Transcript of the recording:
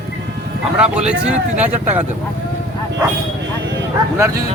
আমরা বলেছি 3000 টাকা দেবো। ওনার যদি